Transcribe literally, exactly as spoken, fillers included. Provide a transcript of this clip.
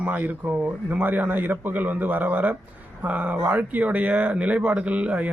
இருக்கோ, இது மாதிரியான இறப்புகள் வந்து வர வர வாழ்க்கையோடைய நிலைப்பாடுகள்.